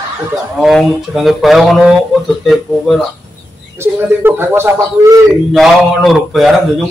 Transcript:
Udah. Oh, jenenge bae ngono aja tipu kowe lah. Wis ngerti kuda kuwi sapa kuwi? Ya ngono bayaran yo.